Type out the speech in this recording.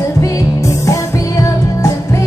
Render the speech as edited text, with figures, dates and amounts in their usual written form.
To be, it can't be up to me.